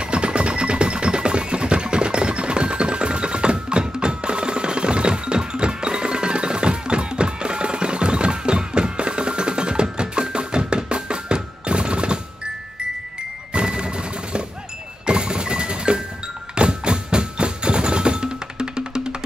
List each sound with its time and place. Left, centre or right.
0.0 s music: right
13.5 s a sound: right
15.0 s music: right